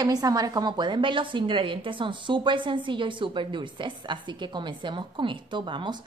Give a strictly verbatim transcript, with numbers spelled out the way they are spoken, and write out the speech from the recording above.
Mis amores, como pueden ver, los ingredientes son súper sencillos y súper dulces, así que comencemos con esto. Vamos.